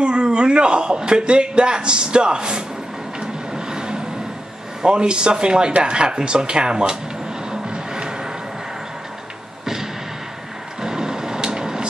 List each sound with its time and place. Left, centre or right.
0.0 s a man's voice: right
3.2 s a sound: centre
4.8 s a man's voice: right
7.6 s music: centre
10.8 s vehicle: centre